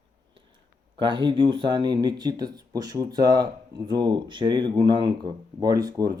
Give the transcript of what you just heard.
काही दिवसांनी निश्चितच पशुचा जो शरीर गुणांक, बॉडी स्कोअर.